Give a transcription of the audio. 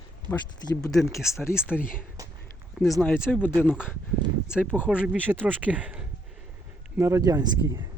Бачите, такі будинки старі-старі. Не знаю, цей будинок, цей, похожий більше трошки на радянський.